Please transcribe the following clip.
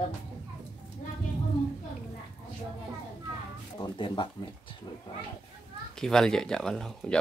Ton ten bak met loi pa. Ki wal je ja wal.